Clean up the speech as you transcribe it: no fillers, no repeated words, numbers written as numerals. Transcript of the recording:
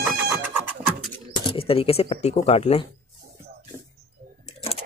इस तरीके से पट्टी को काट लें।